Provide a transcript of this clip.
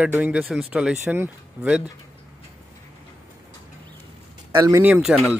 Are doing this installation with aluminium channels.